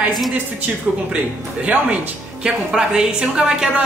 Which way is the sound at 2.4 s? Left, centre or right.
Centre.